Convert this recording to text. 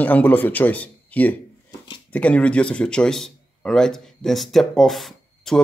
Angle of your choice here. Take any radius of your choice, all right? Then step off 12.